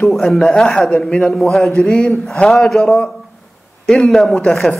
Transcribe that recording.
أن أحدا من المهاجرين هاجر إلا متخفيا.